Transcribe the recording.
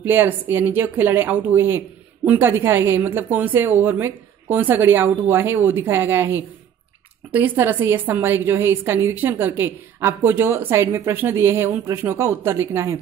Players यानी जो खिलाड़ी आउट हुए हैं उनका दिखाया गया है, मतलब कौन से ओवर में कौन सा गड़ी आउट हुआ है वो दिखाया गया है। तो इस तरह से ये स्तंभालेख जो है इसका निरीक्षण करके आपको जो साइड में प्रश्न दिए हैं उन प्रश्नों का उत्तर लिखना है।